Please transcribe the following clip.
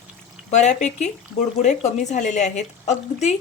बऱ्यापैकी बुडबुडे कमी झालेले आहेत. अगदी.